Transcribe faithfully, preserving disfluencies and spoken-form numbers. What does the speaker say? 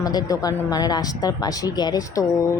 আমাদের দোকান মানে রাস্তার পাশেই গ্যারেজ, তো।